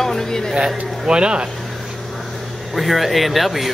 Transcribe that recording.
Why not? We're here at A&W.